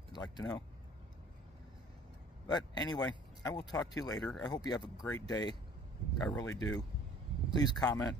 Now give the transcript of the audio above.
I'd like to know. But anyway, I will talk to you later. I hope you have a great day. I really do. Please comment.